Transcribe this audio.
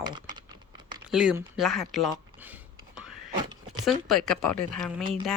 ลืมรหัสล็อก ซึ่งเปิดกระเป๋าเดินทางไม่ได้